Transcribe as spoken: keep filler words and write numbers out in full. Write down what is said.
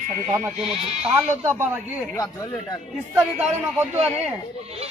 సరే తాడు నాకేమొద్దు, తాళ్ళు వద్దు అబ్బా నాకు. ఇస్తా నీ తాడు నాకు వద్దు అని.